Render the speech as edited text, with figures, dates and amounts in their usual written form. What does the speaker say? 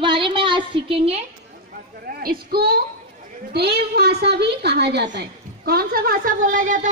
बारे में आज सीखेंगे। इसको देव भाषा भी कहा जाता है। कौन सा भाषा बोला जाता है?